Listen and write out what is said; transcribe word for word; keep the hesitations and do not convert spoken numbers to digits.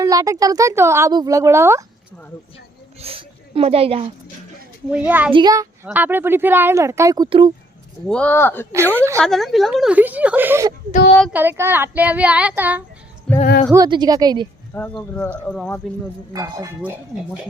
નાટક ચાલુ થાય ને તો આબુ બ્લોગ બનાવો, મજા આવી જાય. જીગા, આપણે પેલી ફેર આયા લડકાઈ કૂતરું. વાહ, દેવો તો ખાધા પેલા કોણ. તો ખરેખર આટલે અમે આયા હતા ને શું હતું જીગા, કહી દે. હા, કોક રોમાપીરનું નાટક જોવું હતું, મસ્ત.